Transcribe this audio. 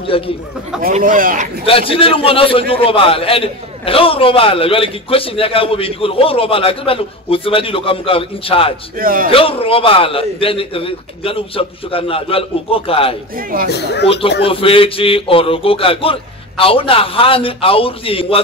Ke tšatši le lengwe ona o swantse o robala, and ge o robala jale ke question ya ka ya bobedi kore ge o robala ke bjale o tseba dilo ka moka in charge. Ge o robala then nka no buša pušo ka nna jale o ko kae, o tlhokofetše or o ko kae, kore a o nagane, a o reng wa.